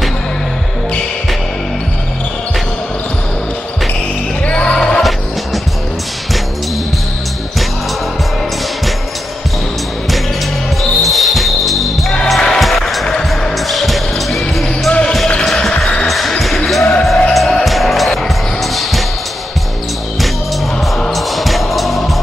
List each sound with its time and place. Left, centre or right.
4.5 s music: left
4.7 s music: centre
10.8 s basketball bounce: centre
12.3 s music: centre
14.9 s music: left
15.5 s basketball bounce: centre
17.3 s music: centre
21.1 s music: centre